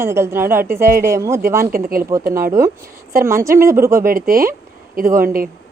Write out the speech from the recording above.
మీదకి వెళ్తున్నాడు, అటు సైడ్ ఏమో దివాన్ కిందకి వెళ్ళిపోతున్నాడు. సరే మంచం మీద పడుకోబెడితే ఇదిగోండి.